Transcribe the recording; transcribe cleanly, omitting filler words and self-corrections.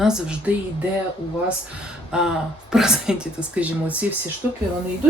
Завжди йде у вас в презенті, то скажімо, ці всі штуки вони йдуть.